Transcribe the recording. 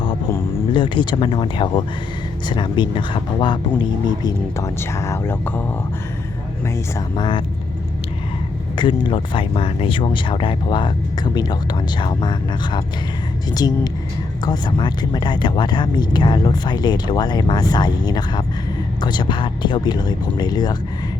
ผมเลือกที่จะมานอนแถว สนามบินนะครับ เพราะว่าพรุ่งนี้มีบินตอนเช้าแล้วก็ ไม่สามารถ ขึ้นรถไฟมาในช่วงเช้าได้ เพราะว่าเครื่องบินออกตอนเช้ามากนะครับ จริงๆก็สามารถขึ้นมาได้แต่ว่าถ้ามีการรถไฟเลทหรือว่าอะไรมาสายอย่างนี้นะครับ ก็จะพลาดเที่ยวบินเลยผมเลยเลือก